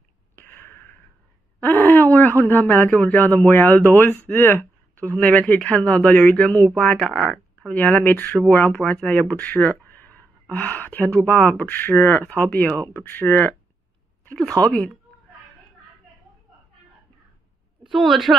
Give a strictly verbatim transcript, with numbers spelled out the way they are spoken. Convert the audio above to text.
哎呀，我然后给他买了这种这样的磨牙的东西，就从那边可以看到的有一根木瓜杆儿，他们原来没吃过，然后补上现在也不吃。啊，甜猪棒不吃，草饼不吃，这草饼，粽子吃了。